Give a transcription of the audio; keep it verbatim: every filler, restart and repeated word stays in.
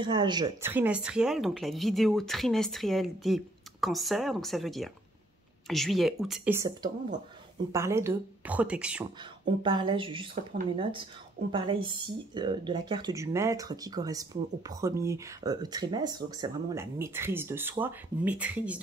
Tirage trimestriel, donc la vidéo trimestrielle des cancers, donc ça veut dire juillet, août et septembre, on parlait de protection. On parlait, je vais juste reprendre mes notes, on parlait ici euh, de la carte du maître qui correspond au premier euh, trimestre, donc c'est vraiment la maîtrise de soi, maîtrise